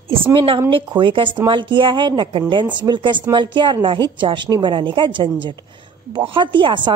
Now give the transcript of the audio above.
इसमें ना हमने खोए का इस्तेमाल किया है, ना कंडेंस मिल्क का इस्तेमाल किया और ना ही चाशनी बनाने का झंझट। बहुत ही आसान।